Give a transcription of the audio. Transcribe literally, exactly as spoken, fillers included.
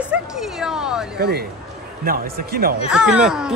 Esse aqui, olha. Cadê? Não, esse aqui não. Esse aqui não é.